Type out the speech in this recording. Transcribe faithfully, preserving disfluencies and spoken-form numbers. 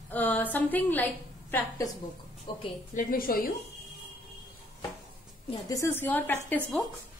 Uh, something like practice book. Okay, let me show you. Yeah, this is your practice book.